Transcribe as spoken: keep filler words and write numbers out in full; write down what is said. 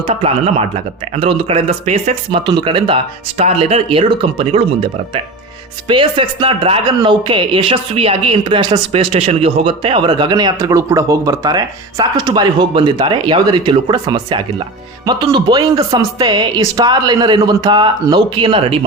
Plan ಅನ್ನು ಮಾಡಲಾಗುತ್ತೆ. ಅಂದ್ರೆ ಒಂದು ಕಡೆಯಿಂದ ಸ್ಪೇಸ್ ಎಕ್ಸ್, ಮತ್ತೊಂದು ಕಡೆಯಿಂದ ಸ್ಟಾರ್ ಲೈನರ್, ಎರಡು ಕಂಪನಿಗಳು ಮುಂದೆ ಬರುತ್ತೆ. ಸ್ಪೇಸ್ ಎಕ್ಸ್ ನ ಡ್ರ್ಯಾಗನ್ ನೌಕೆ ಯಶಸ್ವಿಯಾಗಿ ಇಂಟರ್ನ್ಯಾಷನಲ್ ಸ್ಪೇಸ್ ಸ್ಟೇಷನ್ಗೆ ಹೋಗುತ್ತೆ. ಅವರ ಗಗನಯಾತ್ರೆಗಳು ಕೂಡ ಹೋಗಿ ಬರ್ತಾರೆ. ಸಾಕಷ್ಟು ಬಾರಿ ಹೋಗಿ ಬಂದಿದ್ದಾರೆ. ಯಾವುದೇ ರೀತಿಯಲ್ಲೂ ಕೂಡ ಸಮಸ್ಯೆ ಆಗಿಲ್ಲ. ಮತ್ತೊಂದು ಬೋಯಿಂಗ್ ಸಂಸ್ಥೆ ಈ ಸ್ಟಾರ್ ಲೈನರ್ ಎನ್ನುವಂತಹ ನೌಕೆಯನ್ನ ರೆಡಿ.